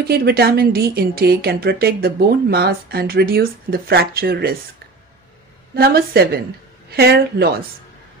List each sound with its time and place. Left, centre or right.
0.0 s a woman's voice: right
5.8 s a woman's voice: right